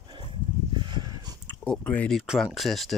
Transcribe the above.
Upgraded crank system.